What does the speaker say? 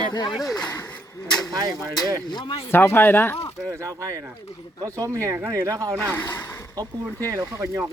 ไพ่มาเลย เสาไผ่นะ เออชาวไพ่น่ะเขาสมแหกกันนี่แล้วเขาเอาน้ำเขาปูนเทแล้วเขาก็ยอก